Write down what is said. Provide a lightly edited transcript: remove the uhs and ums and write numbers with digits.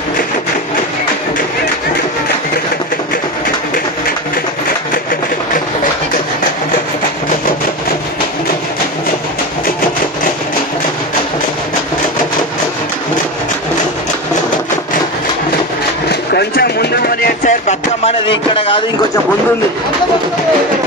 కొంచెం ముందు పోనీ సార్, బతుకమ్మ అనేది ఇక్కడ కాదు, ఇంకొంచెం ముందుంది.